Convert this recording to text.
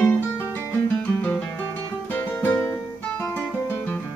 (no speech)